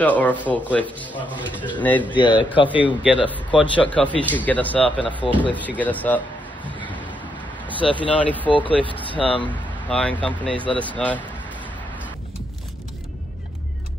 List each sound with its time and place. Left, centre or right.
0.0 s a man's voice: centre
2.7 s speech: centre
4.9 s a man's voice: centre
5.8 s speech: centre
7.8 s a man's voice: centre
8.1 s speech: centre
8.5 s a man's voice: centre
9.8 s speech: centre